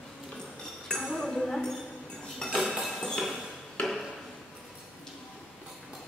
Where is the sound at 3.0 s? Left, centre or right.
Centre.